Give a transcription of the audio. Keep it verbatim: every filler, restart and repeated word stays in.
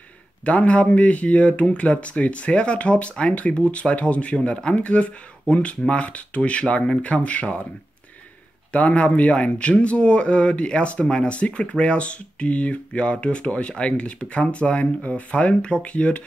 Dann haben wir hier dunkler Triceratops, ein Tribut, zweitausendvierhundert Angriff und macht durchschlagenden Kampfschaden. Dann haben wir einen Jinzo, äh, die erste meiner Secret Rares, die ja, dürfte euch eigentlich bekannt sein, äh, Fallen blockiert.